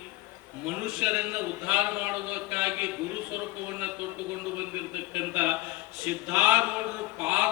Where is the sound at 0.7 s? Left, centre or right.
Right.